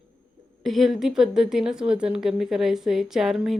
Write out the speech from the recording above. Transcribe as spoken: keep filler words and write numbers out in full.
Healthy पद्धतीनंच वजन कमी करायचं आहे. चार महिने.